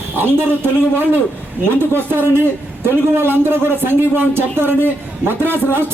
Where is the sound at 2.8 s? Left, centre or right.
Right.